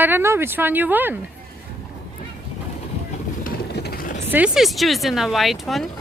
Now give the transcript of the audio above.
I don't know which one you want. Sis is choosing a white one.